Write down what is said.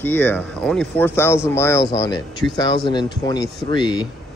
Kia, only 4,000 miles on it, 2023.